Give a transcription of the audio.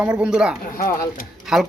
আমার বন্ধুরা? হ্যাঁ, হালকা। হালকা।